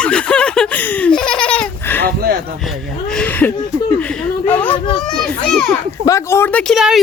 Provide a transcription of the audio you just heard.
Ablaya da ablaya gel. Bak oradakiler.